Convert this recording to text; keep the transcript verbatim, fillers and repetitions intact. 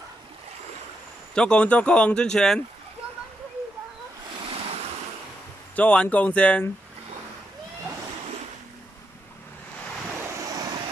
做工做工，俊全。做完工先。